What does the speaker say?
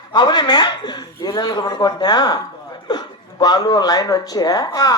అవునేమే. ఇళ్ళకి పడుకుంటా బాలు లైన్ వచ్చి.